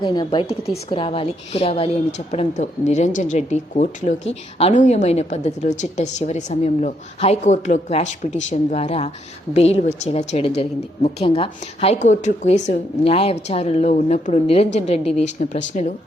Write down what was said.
బయటికి తీసుకురావాలి అని చెప్పడంతో నిరంజన్ రెడ్డి కోర్టులోకి అనూహ్యమైన పద్ధతిలో చిట్ట చివరి సమయంలో హైకోర్టులో క్వాష్ పిటిషన్ ద్వారా బెయిల్ వచ్చేలా చేయడం జరిగింది. ముఖ్యంగా high court case న్యాయ విచారణలో ఉన్నప్పుడు నిరంజన్ రెడ్డి వేసిన ప్రశ్నలు.